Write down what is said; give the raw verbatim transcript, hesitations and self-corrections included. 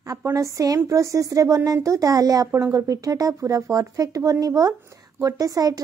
ଆପଣ ସେମ୍ ପ୍ରୋସେସ୍ରେ ବନାନ୍ତୁ, ତାହେଲେ ଆପଣଙ୍କର ପିଠାଟା ପୁରା ପରଫେକ୍ଟ ବନିବ। ଗୋଟେ ସାଇଡ଼୍ରେ।